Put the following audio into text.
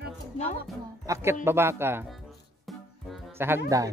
Akyat baba ka. Sa hagdan.